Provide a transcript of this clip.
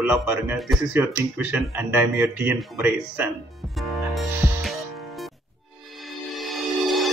ஃபுல்லாக பாருங்க. This is your Think Vision and I'm your TN Kumaresan.